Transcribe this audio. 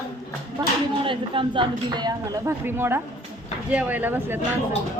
भाकरी मोडायचं काम चालू दिलंय आम्हाला. भाकरी मोडा, जेवायला बसल्यात माणसं.